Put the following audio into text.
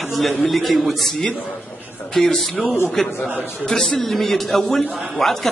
ملي كيموت السيد كيرسلوا وكترسل الميت الأول وعاد.